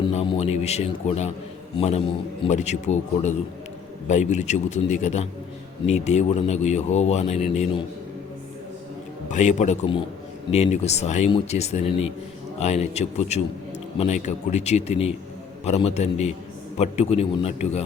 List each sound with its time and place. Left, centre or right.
0.0 s a man's voice: left
9.3 s a man's voice: left